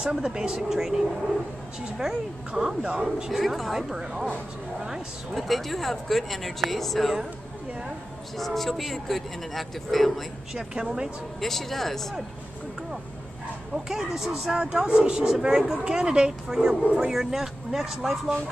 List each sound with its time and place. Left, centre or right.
0.0 s speech: centre
2.8 s speech: right
3.3 s speech: centre
3.9 s speech: centre
8.4 s speech: centre
10.5 s speech: centre
11.4 s speech: centre
13.8 s speech: centre
14.6 s speech: right
17.1 s speech: centre